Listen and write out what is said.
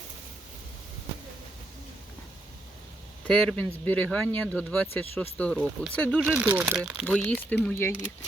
Термін зберігання до 26-го року. Це дуже добре, бо їстиму я їх.